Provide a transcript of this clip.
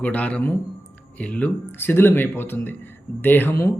గుడారము, ఇల్లు శిథిలమైపోతుంది, దేహము.